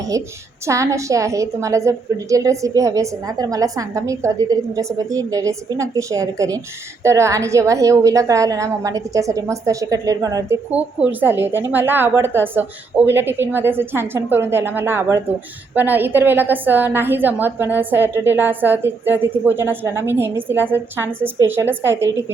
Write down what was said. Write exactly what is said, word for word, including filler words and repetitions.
आहेत, छान असे आहे. तुम्हाला जर डिटेल रेसिपी हवी असेल ना, तर मला सांगा, मी कधीतरी तुमच्यासोबत ही रेसिपी नक्की शेअर करेन. तर आणि जेव्हा हे ओवीला कळालं ना, मम्माने तिच्यासाठी मस्त असे कटलेट बनवले, ते खूप खुश झाली होती. आणि मला आवडतं असं ओवीला टिफिनमध्ये असं छान छान करून द्यायला मला आवडतो. पण इतर वेळेला कसं नाही जमत, पण सॅटर्डेला असं ति तिथी भोजन असलं ना, मी नेहमीच तिला असं छान असं स्पेशलच काहीतरी टिफिन.